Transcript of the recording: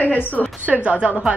黑素。睡不着觉的话。